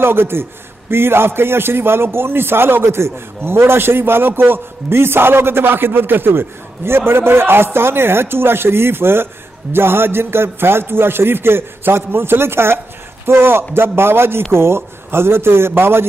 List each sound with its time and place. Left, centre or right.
0.0 s a man's voice: right